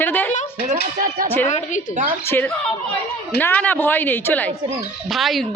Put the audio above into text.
ছেড়ে দে, ছেড়ে ছেড়ে, না না ভয় নেই, চলাই ভাই।